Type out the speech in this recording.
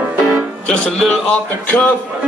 Just a little off the cuff.